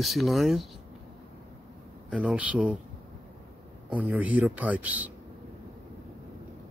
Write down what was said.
Lines and also on your heater pipes.